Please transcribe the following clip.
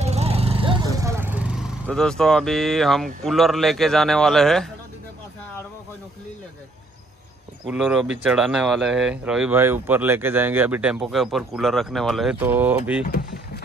तो दोस्तों, अभी हम कूलर लेके जाने वाले हैं। कूलर अभी चढ़ाने वाले हैं। रवि भाई ऊपर लेके जाएंगे। अभी टेम्पो के ऊपर कूलर रखने वाले हैं। तो अभी।